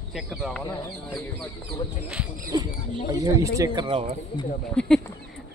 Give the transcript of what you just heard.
Check कर रहा होगा ना, ये चेक कर रहा होगा।